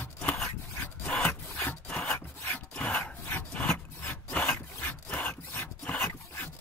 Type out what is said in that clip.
(no speech)